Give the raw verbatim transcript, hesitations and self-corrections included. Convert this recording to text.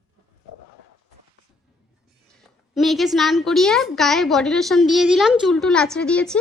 মেয়েকে স্নান করিয়ে গায়ে বডি লোশন দিয়ে দিলাম, চুল টুল আঁচড়ে দিয়েছি।